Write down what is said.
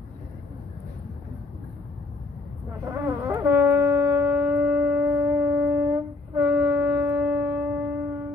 (no speech)